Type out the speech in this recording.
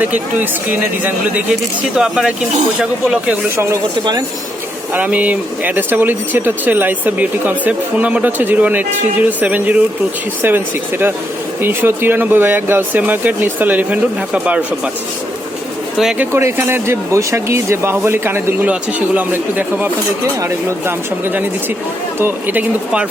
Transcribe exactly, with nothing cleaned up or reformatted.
একটু স্ক্রিনে ডিজাইনগুলো দেখিয়ে দিচ্ছি। তো আপনারা কিন্তু বৈশাখ উপলক্ষে এগুলো সংগ্রহ করতে পারেন। আর আমি অ্যাড্রেসটা বলে দিচ্ছি, এটা হচ্ছে লাইসা beauty concept. Phone নাম্বারটা হচ্ছে zero one eight three zero seven zero two three seven six. এটা তিনশো তিরানব্বই বাই এক গাউসিয়া মার্কেট, নিচতলা, এলিফেন্ট রোড, ঢাকা বারোশো পাঁচ। তো এক এক করে এখানের যে বৈশাখী যে বাহুবলী কানের দুলগুলো আছে, সেগুলো আমরা একটু দেখাবো আপনাদেরকে, আর এগুলোর দাম সম্পর্কে জানিয়ে দিচ্ছি। তো এটা কিন্তু পার।